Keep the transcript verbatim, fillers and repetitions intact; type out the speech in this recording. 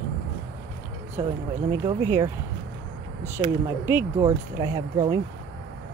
So anyway, let me go over here and show you my big gourds that I have growing.